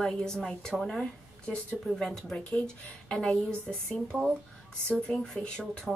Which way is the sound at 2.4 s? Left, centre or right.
Left.